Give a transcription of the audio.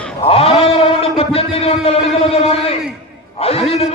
ఆరవ రౌండ్ 1800 అడుగుల దూరాన్ని 5.